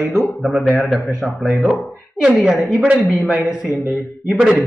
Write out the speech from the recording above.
ചെയ്തു, നമ്മൾ വേറെ ഡെഫിനേഷൻ അപ്ലൈ ചെയ്തു. ഇനി എന്ത് ചെയ്യാണ്? ഇവിടെ ഒരു B minus C ഉണ്ട്, ഇവിടെ ഒരു.